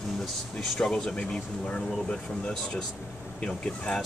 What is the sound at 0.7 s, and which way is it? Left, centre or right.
Speech, centre.